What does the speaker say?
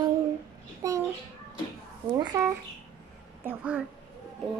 งแตง นี่นะคะ แต่ว่า เดี๋ยว